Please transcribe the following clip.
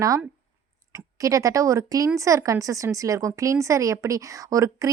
கிட்டத்தட்ட ஒரு கிளின்சர் கன்சிஸ்டன்சியில் இருக்கும். கிளின்சர் எப்படி ஒரு